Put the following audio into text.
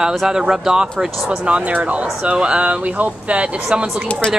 Was either rubbed off or it just wasn't on there at all. So we hope that if someone's looking for their